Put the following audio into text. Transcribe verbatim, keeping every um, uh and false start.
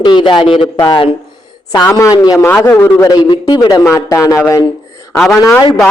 கொண்டேதான் இருப்பான். சாமான்யமாக ஒருவரை விட்டுவிட மாட்டான் அவன். அவனால்.